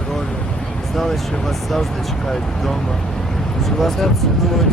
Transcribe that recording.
Здоров'я, знали, що вас завжди чекають вдома, що вас тут цінують.